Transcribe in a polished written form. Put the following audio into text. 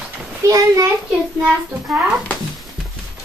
Fiel netjes naast elkaar.